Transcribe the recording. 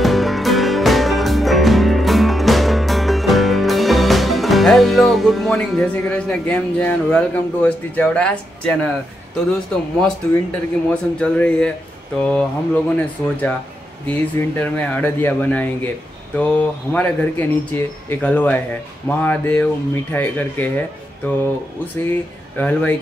Hello good morning, जय श्री कृष्ण, केम Jain, welcome to Hasti Chavda channel. तो दोस्तों मस्त विंटर की मौसम चल रही है, तो हम लोगों ने सोचा कि इस विंटर में अड़दिया बनाएंगे। तो हमारे घर के नीचे एक हलवाई है, महादेव मिठाई करके है, तो उसी हलवाई।